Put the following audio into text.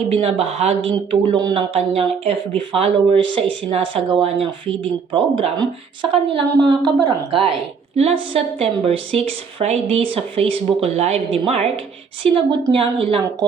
Ibinabahaging tulong ng kanyang FB followers sa isinasagawa niyang feeding program sa kanilang mga kabarangay. Last September 6, Friday, sa Facebook Live ni Mark, sinagot niya ang ilang